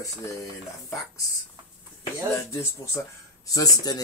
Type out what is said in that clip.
C'est la fax. La 10%. Ça, c'était.